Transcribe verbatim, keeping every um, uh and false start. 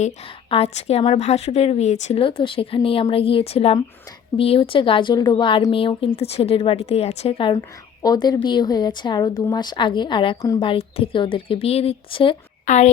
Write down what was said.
আজকে আমার ভাসুরের বিয়ে ছিল, তো সেখানেই আমরা গিয়েছিলাম। বিয়ে হচ্ছে গাজলডোবা, আর মেয়েও কিন্তু ছেলের বাড়িতেই আছে, কারণ ওদের বিয়ে হয়ে গেছে আরও দু মাস আগে, আর এখন বাড়ির থেকে ওদেরকে বিয়ে দিচ্ছে। আর।